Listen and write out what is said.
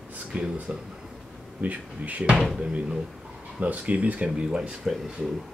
Scales, which we shave off, then we know. Now scabies can be widespread also.